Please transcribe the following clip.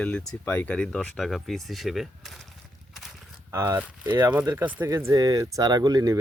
দিচ্ছি পাইকারি 10 টাকা পিস হিসেবে। আর আমাদের কাছ থেকে যে চারাগুলি নেবেন।